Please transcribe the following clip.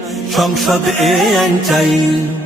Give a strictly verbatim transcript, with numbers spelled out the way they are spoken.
সংসদ এ আইন চাই।